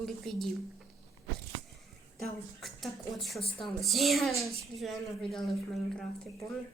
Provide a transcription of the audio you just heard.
Великий дім. Так от що сталося. Я звичайно видалив Майнкрафт. І пам'ятаєте?